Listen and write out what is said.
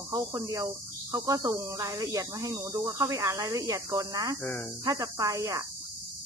เขาคนเดียวเขาก็ส่งรายละเอียดมาให้หนูดูว่าเข้าไปอ่านรายละเอียดก่อนนะ เออ ถ้าจะไปอ่ะ